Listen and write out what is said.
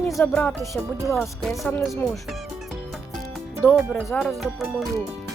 Мені забратися, будь ласка, я сам не зможу. Добре, зараз допоможу.